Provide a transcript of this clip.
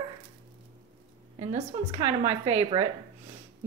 And this one's kind of my favorite.